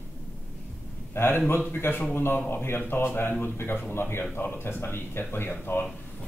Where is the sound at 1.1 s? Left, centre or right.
Left.